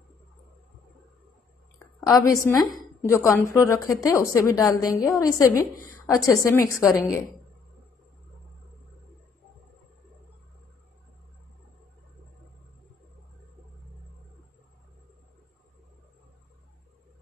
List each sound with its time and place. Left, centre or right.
2.0 s a woman's voice: centre